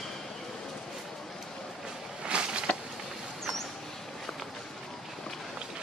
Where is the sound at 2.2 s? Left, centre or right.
Right.